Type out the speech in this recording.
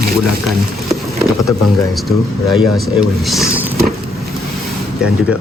Menggunakan kapal terbang guys tu, Raya Airways. Dan juga.